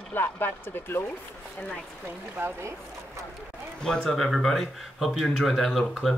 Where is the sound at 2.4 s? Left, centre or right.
Right.